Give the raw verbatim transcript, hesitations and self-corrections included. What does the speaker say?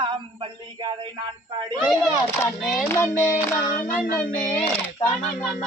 பள்ளி கதை நான் படி. தன்னே நன்னே நானே தனநன்ன.